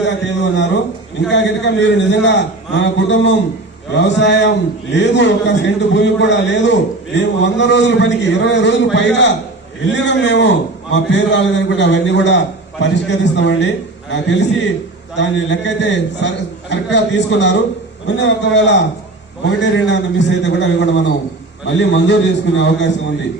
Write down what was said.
ఉన్నారు. ఇంకా కనుక మీరు నిజంగా మన కుటుంబం వ్యవసాయం లేదు, ఒక్క సెంటు భూమి కూడా లేదు, మేము 100 రోజుల పనికి 20 రోజులు పైగా వెళ్ళినాం, మేము మా పేరు రాలేదనుకుంటే అవన్నీ కూడా పరిష్కరిస్తామండి. నాకు తెలిసి దాని లెక్కైతే కరెక్ట్ గా తీసుకున్నారు. కొన్ని ఒకవేళ 1-2 మిస్ అయితే కూడా అవి కూడా మనం మళ్ళీ మంజూరు చేసుకునే అవకాశం ఉంది.